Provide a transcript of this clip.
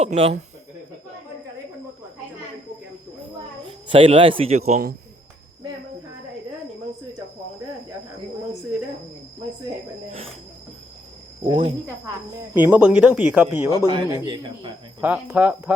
เนาะ เพิ่นก็เลยเพิ่นบ่ตรวจเพิ่นจะมาเป็นโปรแกรมตรวจ ใส่ลายชื่อเจ้าของ แม่เมืองคาได้เด้อนี่เมืองซื้อเจ้าของเด้อเดี๋ยวถามเมืองซื้อเด้อเมืองซื้อให้เพิ่นแน่ โอ้ย มีแต่ผัก มีมาเบิ่งอยู่ทั้งผีครับผีมาเบิ่งทั้งผีพระ